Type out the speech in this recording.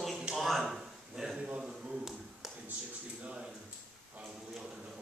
On. Landing on the moon in '69 probably opened up.